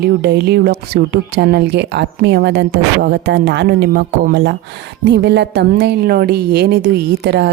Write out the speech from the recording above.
Daily vlogs YouTube ಚಾನಲ್ಗೆ ಆತ್ಮೀಯವಾದಂಥ ಸ್ವಾಗತ. ನಾನು ನಿಮ್ಮ ಕೋಮಲ. ನೀವೆಲ್ಲ ತಮ್ನೈಲ್ ನೋಡಿ ಏನಿದು ಈ ಥರ.